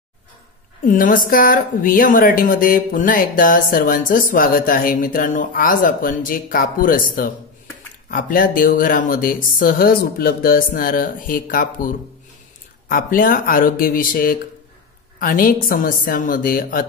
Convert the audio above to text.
नमस्कार, विया मराठीमध्ये पुन्हा एकदा सर्वांचं स्वागत आहे. मित्रांनो, आज आपण जे कापूर असतं आपल्या देवघरामध्ये सहज उपलब्ध असणारं हे कापूर आपल्या आरोग्यविषयक अनेक समस्यांमध्ये.